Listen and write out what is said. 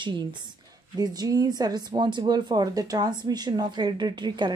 Genes. These genes are responsible for the transmission of hereditary.